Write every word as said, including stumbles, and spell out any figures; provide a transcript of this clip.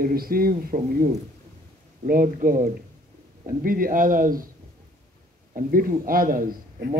Receive from you, Lord God, and be the others and be to others a